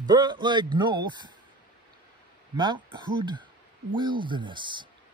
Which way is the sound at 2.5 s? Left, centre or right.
Centre.